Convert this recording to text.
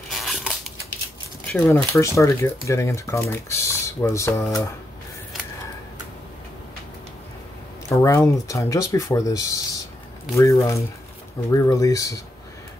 Actually, when I first started getting into comics was around the time just before this rerun, re-release.